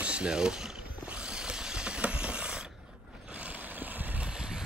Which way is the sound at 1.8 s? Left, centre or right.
Centre.